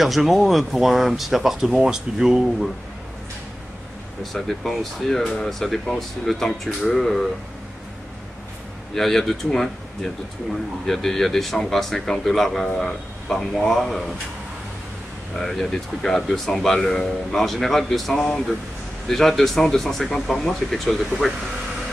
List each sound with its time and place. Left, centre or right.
0.0 s speech: centre
4.2 s speech: centre
5.5 s speech: centre
8.9 s speech: centre
15.3 s speech: centre